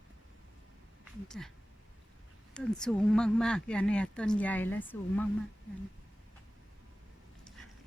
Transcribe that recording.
จ้ะ ต้นสูงมากๆ อย่างเนี้ย ต้นใหญ่และสูงมากๆ อย่างนี้